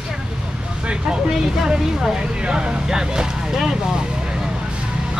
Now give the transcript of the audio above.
啊，这伊才有机会。这无。